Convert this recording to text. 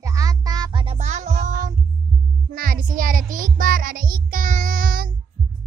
Ada atap, ada balon. Nah, di sini ada tikbar, ada ikan.